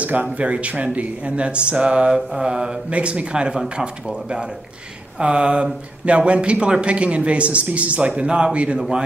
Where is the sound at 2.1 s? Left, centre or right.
Centre.